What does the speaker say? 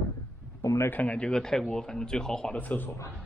我们来看看这个泰国反正最豪华的厕所。